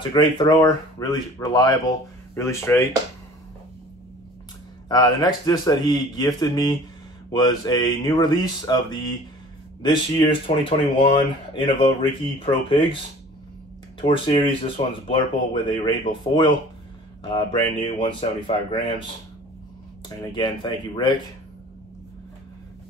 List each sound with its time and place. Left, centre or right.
0.1 s speech: centre
4.8 s speech: centre
14.0 s speech: centre
20.3 s speech: centre